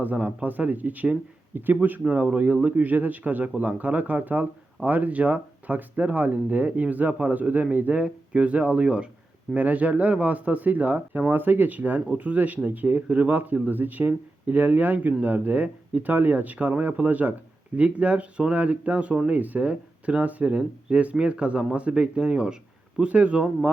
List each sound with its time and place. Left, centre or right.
0.0 s speech: right